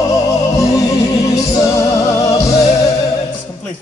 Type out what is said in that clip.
It's complete.